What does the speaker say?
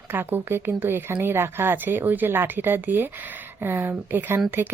কাকুকে কিন্তু এখানেই রাখা আছে। ওই যে লাঠিটা দিয়ে এখান থেকে।